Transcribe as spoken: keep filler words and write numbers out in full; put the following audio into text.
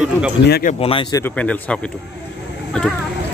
ধুনীয়াকৈ বনাইছে এইটো পেণ্ডেল, চাওক এইটো এইটো।